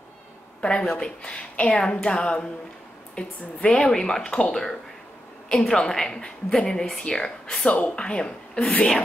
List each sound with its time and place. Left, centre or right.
0.6 s a woman's voice: centre